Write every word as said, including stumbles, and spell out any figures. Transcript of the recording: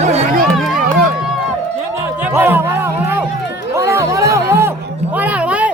พอแล้วพอแล้วพอแล้วพอแล้วพอแล้วพอแล้วไป.